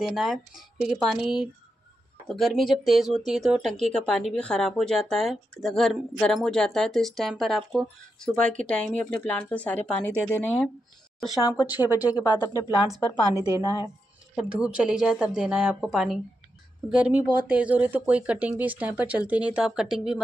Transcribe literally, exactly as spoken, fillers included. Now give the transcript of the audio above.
देना है, क्योंकि पानी तो गर्मी जब तेज़ होती है तो टंकी का पानी भी ख़राब हो जाता है, गर्म गर्म हो जाता है। तो इस टाइम पर आपको सुबह के टाइम ही अपने प्लांट पर सारे पानी दे देने हैं और शाम को छः बजे के बाद अपने प्लांट्स पर पानी देना है। जब धूप चली जाए तब देना है आपको पानी। गर्मी बहुत तेज़ हो रही है तो कोई कटिंग भी इस टाइम पर चलती नहीं, तो आप कटिंग भी।